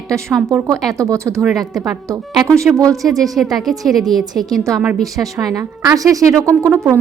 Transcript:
একটা সম্পর্ক এত বছর ধরে রাখতে পারতো। এখন সে বলছে যে সে তাকে ছেড়ে দিয়েছে, কিন্তু আমার বিশ্বাস হয় না। আর সে সেরকম কোনো